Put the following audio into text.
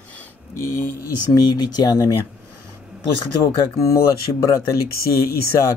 исмаилитянами. После того, как младший брат Алексея Исаак